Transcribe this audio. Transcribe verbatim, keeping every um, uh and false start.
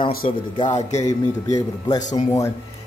Ounce of it that God gave me to be able to bless someone.